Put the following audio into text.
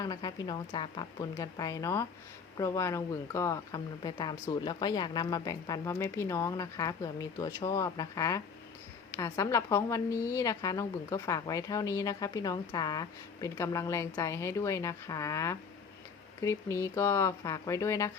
นะคะ พี่น้องจ๋าปรับปนกันไปเนาะเพราะว่าน้องหวึงก็คำนวณไปตามสูตร แล้วก็อยากนำมาแบ่งปันพ่อแม่พี่น้องนะคะเผื่อมีตัวชอบนะคะ สำหรับของวันนี้นะคะน้องบึงก็ฝากไว้เท่านี้นะคะ พี่น้องจ๋าเป็นกำลังแรงใจให้ด้วยนะคะ คลิปนี้ก็ฝากไว้ด้วยนะคะ